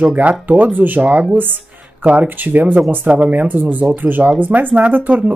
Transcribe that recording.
Jogar todos os jogos. Claro que tivemos alguns travamentos nos outros jogos, mas nada